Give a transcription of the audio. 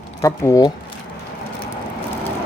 Ka pu.